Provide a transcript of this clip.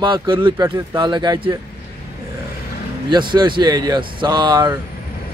کٔدلہٕ پٮ۪ٹھٕ تعلق اَتہِ یَتھ سٲرسٕے ایریاہَس، ژار۔